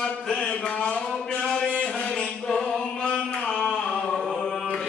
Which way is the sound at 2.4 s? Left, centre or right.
Centre.